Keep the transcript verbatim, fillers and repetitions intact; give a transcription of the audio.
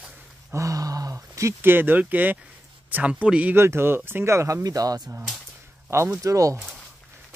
아, 깊게 넓게 잔뿌리 이걸 더 생각을 합니다. 자, 아무쪼록.